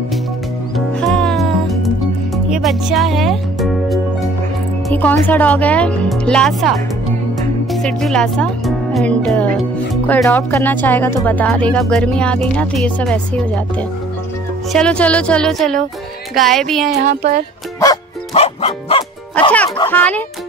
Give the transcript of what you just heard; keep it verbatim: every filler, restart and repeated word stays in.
हाँ, ये बच्चा है। ये कौन सा डॉग है? लासा, सिड्जू लासा। एंड कोई अडॉप्ट करना चाहेगा तो बता देगा। अब गर्मी आ गई ना तो ये सब ऐसे ही हो जाते हैं। चलो चलो चलो चलो, गाय भी है यहाँ पर। अच्छा खाने।